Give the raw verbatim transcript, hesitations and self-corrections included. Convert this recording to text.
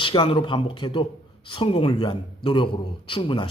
시간으로 반복해도 성공을 위한 노력으로 충분할.